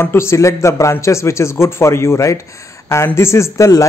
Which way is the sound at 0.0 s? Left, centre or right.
Left.